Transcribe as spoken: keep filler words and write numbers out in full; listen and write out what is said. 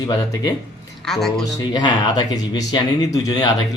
বাজার থেকে। তো সেই হ্যাঁ আধা কেজি, বেশি আনিনি, দুজনে আধা কিলো।